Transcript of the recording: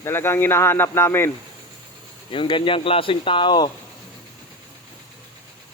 Talagang hinahanap namin. Yung ganyang klaseng tao.